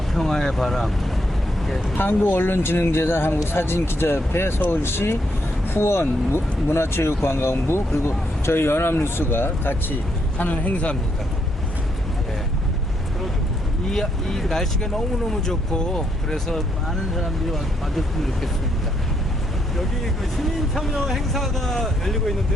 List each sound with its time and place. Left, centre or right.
0.1 s speech: centre
2.0 s speech: left
10.3 s a man's voice: left
13.9 s speech: centre
17.2 s speech: centre
20.3 s speech: centre